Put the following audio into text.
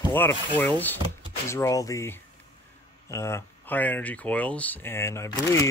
A lot of coils. These are all the high energy coils, and I believe